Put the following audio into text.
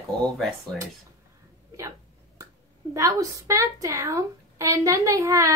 Old wrestlers. Yep. That was SmackDown. And then they had.